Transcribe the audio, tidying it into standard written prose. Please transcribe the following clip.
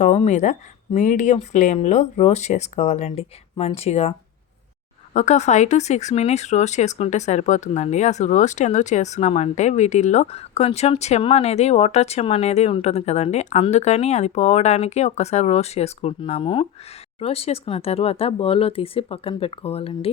Stove మీద medium ఫ్లేమ్లో roast చేసుకోవాలండి మంచిగా. ఒక 5 to 6 minutes roast చేసుకుంటే సరిపోతుందండి. అసలు రోస్ట్ ఎందుకు చేస్తున్నామంటే వీటిల్లో కొంచెం చెమ్మ అనేది, వాటర్ చెమ్మ అనేది ఉంటుంది కదండి, అందుకని అది పోవడానికి ఒక్కసారి రోస్ట్ చేసుకుంటున్నాము. రోస్ట్ చేసుకున్న తర్వాత బౌల్లో తీసి పక్కన పెట్టుకోవాలండి.